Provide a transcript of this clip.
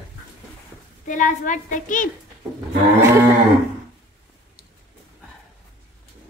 त्याला असं वाटतं की.